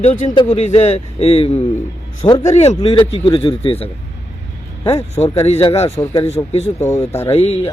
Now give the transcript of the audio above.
এটাও চিন্তা করি যে এই সরকারি এমপ্লয়িরা কী করে জড়িত এই জায়গায়। হ্যাঁ, সরকারি জায়গা, সরকারি সব কিছু, তো তারাই।